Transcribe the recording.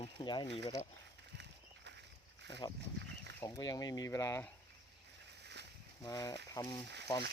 ย้ายหนีไปแล้ว นะครับ ผมก็ยังไม่มีเวลา มาทำความ